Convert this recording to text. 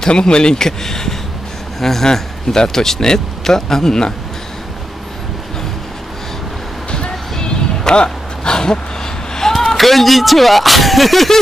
Тому маленько. Ага, да, точно, это она. А, конничева!